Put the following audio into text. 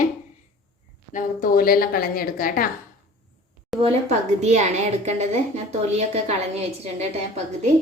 നമുക്ക് തോലെല്ലാം കളഞ്ഞെടുക്കാം കേട്ടോ. ഇതുപോലെ പകുതിയാണ് എടുക്കേണ്ടത്. ഞാൻ തൊലിയൊക്കെ കളഞ്ഞ് വെച്ചിട്ടുണ്ട് കേട്ടോ. ഞാൻ പകുതി.